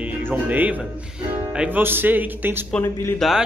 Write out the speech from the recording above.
João Neiva. Aí você aí que tem disponibilidade.